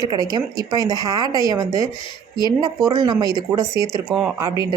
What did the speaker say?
கிடைக்கும். இப்போ இந்த ஹேர் டையை வந்து என்ன பொருள் நம்ம இது கூட சேர்த்துருக்கோம் அப்படின்ற.